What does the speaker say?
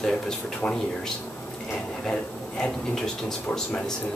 Therapist for 20 years and have had an interest in sports medicine.